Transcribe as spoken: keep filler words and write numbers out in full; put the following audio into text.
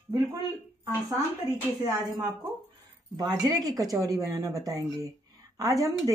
बिल्कुल आसान तरीके से आज हम आपको बाजरे की कचौरी बनाना बताएंगे। आज हम।